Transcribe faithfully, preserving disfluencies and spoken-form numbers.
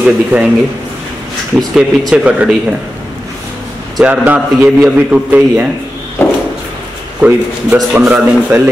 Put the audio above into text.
के दिखाएंगे। इसके पीछे कटड़ी है, चार दांत ये भी अभी टूटे ही हैं, कोई दस पंद्रह दिन पहले।